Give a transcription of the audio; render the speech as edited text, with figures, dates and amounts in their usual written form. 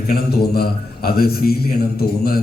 തോന്നുക, അത് ഫീൽ ചെയ്യണം തോന്നുക.